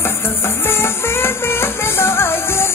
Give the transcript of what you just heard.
Biết biết biết biết bao ai.